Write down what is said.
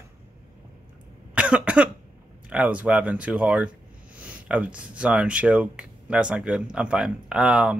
I was laughing too hard. I was starting to choke. That's not good. I'm fine.